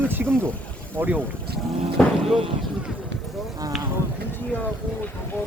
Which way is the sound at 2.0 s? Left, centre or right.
Centre.